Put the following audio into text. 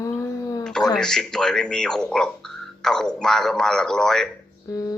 ตัวนี้10หน่วยไม่มี6หรอก ถ้า6มาก็มาหลักร้อย อื